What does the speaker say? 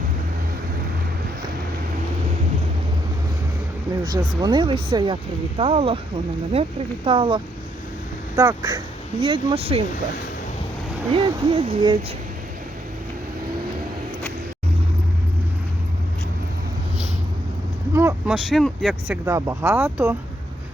Ми вже дзвонилися, я привітала, вона мене привітала. Так, їдь машинка. Їдь, їдь, їдь. Ну, машин, як завжди, багато.